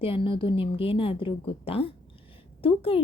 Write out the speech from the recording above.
ಅನ್ನೋದು ನಿಮಗೇನಾದರೂ ಗೊತ್ತಾ? ತೂಕ.